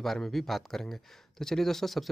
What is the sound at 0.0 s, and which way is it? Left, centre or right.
Speech, centre.